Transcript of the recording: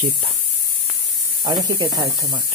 Chispa. Ahora sí que está esto más.